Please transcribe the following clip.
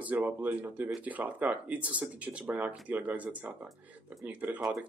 Rozdělovat podle jednotlivých těch látkách, i co se týče třeba nějaký té legalizace a tak. Tak u některých látek.